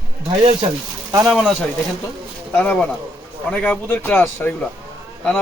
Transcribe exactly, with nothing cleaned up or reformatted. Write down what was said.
Viral sari, টানা বানা শাড়ি, দেখেন তো টানা বানা, অনেক আপুদের ক্রাশ শাড়িগুলো। টানা।